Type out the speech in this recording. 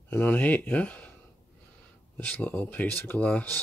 And on here, this little piece of glass.